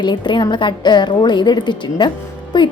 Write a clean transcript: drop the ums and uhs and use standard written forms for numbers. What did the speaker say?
ഇത്രയും നമ്മൾ റോൾ ചെയ്തെടുത്തിട്ടുണ്ട്. അപ്പോൾ